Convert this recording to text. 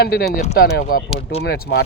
అంటే నేను చెప్తాను, నేను ఒక 2 minutes.